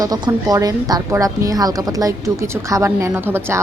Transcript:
যতক্ষণ পড়েন তারপর আপনি হালকা পাতলা একটু কিছু খাবার নেন অথবা চা।